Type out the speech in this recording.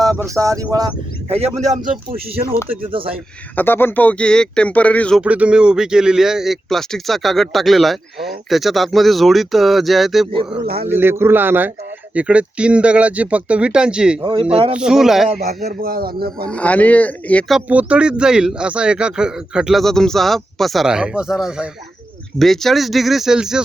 बरसात, हिवाळा ह्याच्यामध्ये आमचं पोझिशन होतं तिथं साहेब. आता आपण पाहू की एक टेम्पररी झोपडी तुम्ही उभी केलेली आहे. एक प्लास्टिकचा कागद टाकलेला आहे. त्याच्यात आतमध्ये झोडीत जे आहे ते लेकरू लहान. लेकरू लहान आहे. इकडे तीन दगडाची फक्त विटांची हो, हे पहा ना. चूल आहे. भाकर बघा, अन्न पाणी. आणि एका पोतडीत जाईल असा एका खटल्याचा तुमचा हा पसारा आहे. पसारा साहेब. 42 डिग्री सेल्सिअस.